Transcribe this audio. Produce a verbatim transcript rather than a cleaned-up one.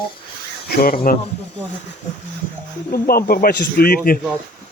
Чорна. Ну, бампер, бачиш, тут їхні.